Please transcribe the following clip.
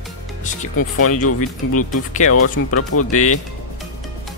Acho que com fone de ouvido com Bluetooth, que é ótimo para poder.